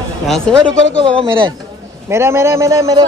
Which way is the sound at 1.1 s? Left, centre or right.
Centre.